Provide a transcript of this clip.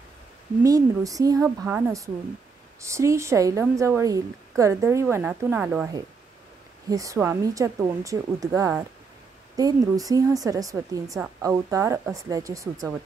मी नृसिंह भान असून श्रीशैलमजवळील कर्दळीवनातून आलो आहे. हे स्वामीच्या तोंडचे उद्गार ते नृसिंह सरस्वतींचा अवतार असल्याचे सुचवत.